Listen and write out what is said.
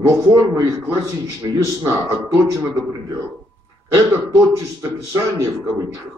Но форма их классична, ясна, отточена до предела. Это то чистописание, в кавычках,